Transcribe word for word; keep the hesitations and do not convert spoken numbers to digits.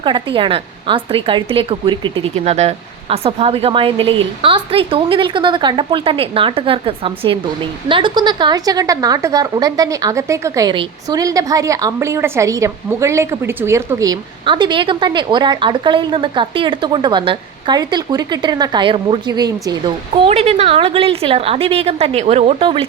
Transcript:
കടത്തിയാണ് ആ സ്ത്രീ കഴുത്തിലേക്ക് കുരുക്കിട്ടിരിക്കുന്നത്. അസ്വാഭാവികമായ നിലയിൽ ആ സ്ത്രീ തൂങ്ങി നിൽക്കുന്നത് കണ്ടപ്പോൾ തന്നെ നാട്ടുകാർക്ക് സംശയം തോന്നി. നടുക്കുന്ന കാഴ്ച കണ്ട നാട്ടുകാർ ഉടൻ തന്നെ അകത്തേക്ക് കയറി സുനിലിന്റെ ഭാര്യ അമ്പിളിയുടെ ശരീരം മുകളിലേക്ക് പിടിച്ചുയർത്തുകയും അതിവേഗം തന്നെ ഒരാൾ അടുക്കളയിൽ നിന്ന് കത്തിയെടുത്തുകൊണ്ടുവന്ന് കഴുത്തിൽ കുരുക്കിട്ടിരുന്ന കയർ മുറിക്കുകയും ചെയ്തു. കൂടി നിന്ന ആളുകളിൽ ചിലർ അതിവേഗം തന്നെ ഒരു ഓട്ടോ വിളിച്ച്.